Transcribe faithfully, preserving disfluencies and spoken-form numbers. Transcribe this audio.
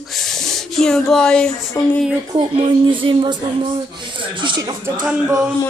Hier bei Familie Koopmann, hier sehen wir es nochmal. Hier steht noch der Tannenbaum.